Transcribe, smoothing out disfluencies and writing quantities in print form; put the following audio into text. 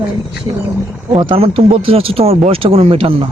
সেরকম। ও, তার মানে তুমি বলতে চাচ্ছ তোমার বয়সটা কোনো মেটার না।